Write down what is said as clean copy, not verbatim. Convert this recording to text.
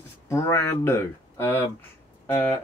It's brand new.